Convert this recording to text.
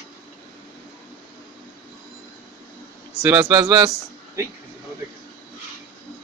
বাস বাস বাস।